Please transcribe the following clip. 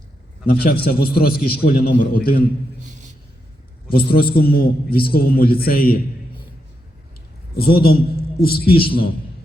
Навчався в Острозькій школі номер 1, в Острозькому військовому ліцеї. Згодом успішно.